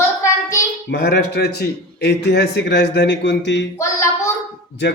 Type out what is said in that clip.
क्रांती. महाराष्ट्राची ऐतिहासिक राजधानी कोणती? कोल्हापूर.